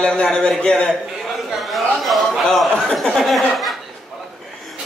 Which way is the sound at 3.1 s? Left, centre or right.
Centre.